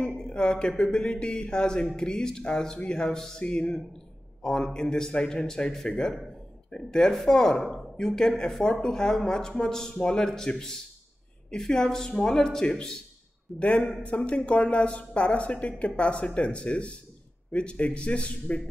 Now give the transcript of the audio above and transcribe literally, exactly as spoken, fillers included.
Uh, capability has increased, as we have seen on in this right hand side figure. Therefore, you can afford to have much much smaller chips. If you have smaller chips, then something called as parasitic capacitances, which exist between